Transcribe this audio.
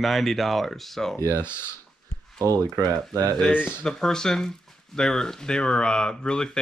$90. So yes. Holy crap! That is the person. They were really.